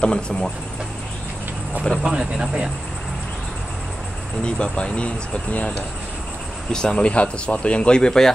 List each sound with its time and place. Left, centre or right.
0.0 s speech: left
2.0 s speech: centre
4.6 s speech: centre
6.7 s speech: centre